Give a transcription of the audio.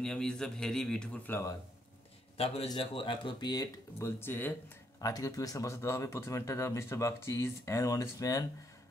Is a very beautiful flower. তারপরে দেখো, appropriate বলছে, আর্টিকেল প্রিপোজিশন বসাতে হবে। প্রথমেরটা, Mister Bagchi is an honest man.